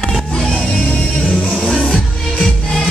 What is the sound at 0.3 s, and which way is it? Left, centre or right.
Music, centre.